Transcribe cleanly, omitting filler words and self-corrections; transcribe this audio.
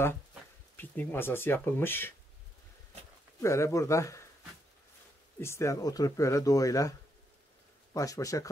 Piknik masası yapılmış. Böyle burada isteyen oturup böyle doğayla baş başa.